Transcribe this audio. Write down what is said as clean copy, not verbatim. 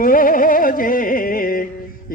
రోజే.